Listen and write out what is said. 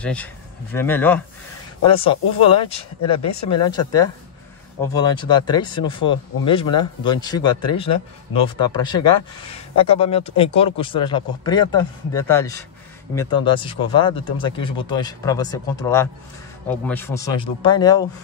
Gente vê melhor. Olha só, o volante, ele é bem semelhante até ao volante do A3, se não for o mesmo, né? Do antigo A3, né? O novo tá para chegar. Acabamento em couro, costuras na cor preta, detalhes imitando aço escovado. Temos aqui os botões para você controlar algumas funções do painel.